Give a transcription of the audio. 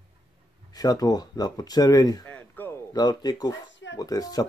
Światło na podczerwień dla lotników, bo to jest.